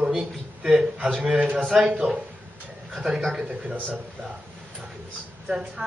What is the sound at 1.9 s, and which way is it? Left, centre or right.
Speech, right.